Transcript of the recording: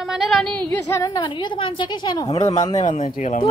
मानेर अनि यो सानो नि नमानेको, यो त मान्छ कि सानो? हाम्रो त मान्दै मान्दैन टिका लाउनु।